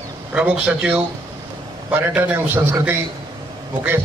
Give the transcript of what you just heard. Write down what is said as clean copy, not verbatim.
प्रमुख सचिव पर्यटन एवं संस्कृति मुकेश।